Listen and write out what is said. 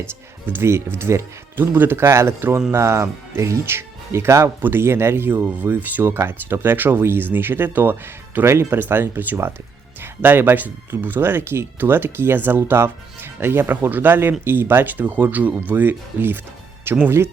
В дверь, то тут буде така електронна річ, яка подає енергію в всю локацію. Тобто, якщо ви її знищите, то турелі перестануть працювати. Далі, бачите, тут був туалет, який я залутав. Я проходжу далі і, бачите, виходжу в ліфт. Чому в ліфт?